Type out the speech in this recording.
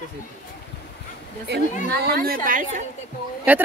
No, no es balsa.